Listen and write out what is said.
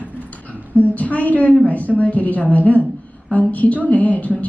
그 차이를 말씀을 드리자면은 기존에 존재.